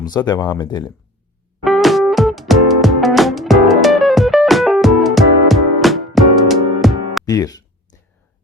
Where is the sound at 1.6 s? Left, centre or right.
Centre.